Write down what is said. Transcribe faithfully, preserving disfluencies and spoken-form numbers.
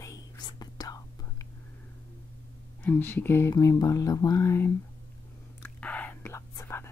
Leaves at the top. And she gave me a bottle of wine and lots of other.